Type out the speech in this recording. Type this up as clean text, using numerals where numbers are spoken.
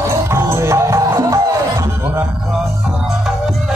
Ora krasa.